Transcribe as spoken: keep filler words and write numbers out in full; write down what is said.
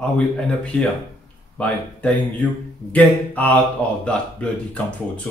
I will end up here by telling you, get out of that bloody comfort zone.